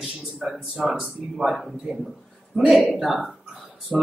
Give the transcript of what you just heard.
Scienze tradizionali, spirituali, intendo, non è la